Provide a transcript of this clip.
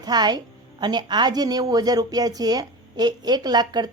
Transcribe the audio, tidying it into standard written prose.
થાય અને આ જે 90,000 રૂપિયા છે એ 1 લાખ કરતાં.